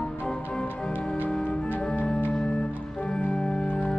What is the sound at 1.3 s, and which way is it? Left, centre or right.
Music, left.